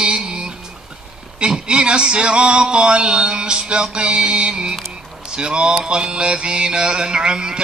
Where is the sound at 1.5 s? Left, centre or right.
Right.